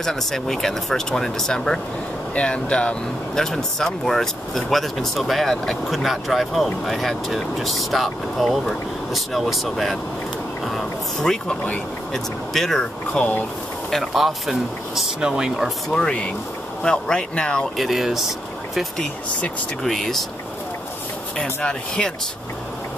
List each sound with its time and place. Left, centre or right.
0.0 s speech: centre
11.4 s speech: left
12.1 s speech: centre
13.1 s speech: left
13.8 s speech: centre
15.9 s speech: centre
17.7 s speech: centre
19.8 s speech: centre
21.4 s speech: centre